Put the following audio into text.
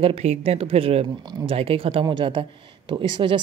अगर फेंक दें तो फिर जायका ही ख़त्म हो जाता है। तो इस वजह।